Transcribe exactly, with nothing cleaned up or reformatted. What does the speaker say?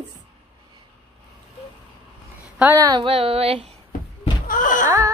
Hold on, wait, wait, wait. Ah.